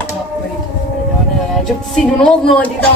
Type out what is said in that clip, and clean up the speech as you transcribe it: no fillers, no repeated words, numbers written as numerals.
أنا جبت السيد من وضنه.